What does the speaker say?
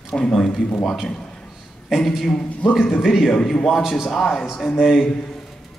20 million people watching. And if you look at the video, you watch his eyes, and they